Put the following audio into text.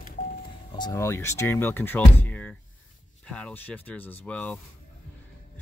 Also have all your steering wheel controls here, paddle shifters as well.